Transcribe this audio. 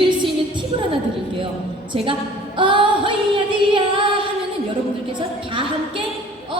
수 있는 팁을 하나 드릴게요. 제가 어허이야디야 하면은 여러분들께서 다 함께.